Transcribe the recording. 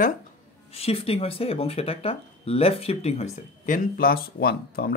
Shifting হয়েছে এবং সেটা একটা লেফট শিফটিং হয়েছে n+1। তো আমরা